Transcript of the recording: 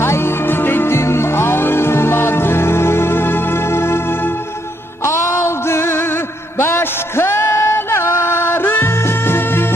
Haydi dedim almadı. Aldı başkaları.